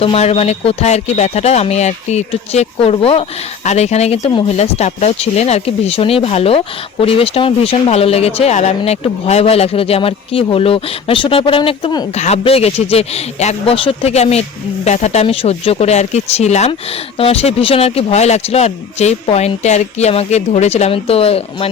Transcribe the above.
তোমার মানে কোথায় আর কি ব্যথাটা আমি আর কি একটু চেক করব। আর এখানে কিন্তু মহিলা স্টাফরাও ছিলেন আর কি, ভীষণই ভালো, পরিবেশটা আমার ভীষণ ভালো লেগেছে। আর আমি না একটু ভয় ভয় লাগছিলো যে আমার কি হলো, মানে শোনার পরে আমি একদম ঘাবড়ে গেছি যে এক বছর থেকে আমি ব্যথাটা আমি সহ্য করে আর কি ছিলাম, তোমার সেই ভীষণ আর কি ভয় লাগছিলো। আর যেই পয়েন্টে আর কি আমাকে ধরেছিল আমি তো মানে।